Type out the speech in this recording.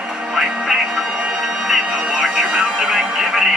My bank called. There's a large amount of activity.